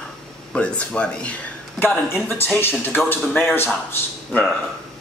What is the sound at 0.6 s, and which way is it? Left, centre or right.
Speech, centre.